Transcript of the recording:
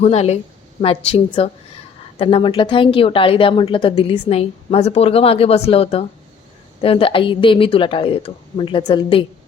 घेऊन आले मॅचिंगचं. त्यांना म्हटलं thank you, टाळी द्या म्हटलं तर दिलीच नाही. माझं पोरगं मागे बसलं होतं. त्यानंतर आई दे, मी तुला टाळी देतो. म्हटलं चल दे.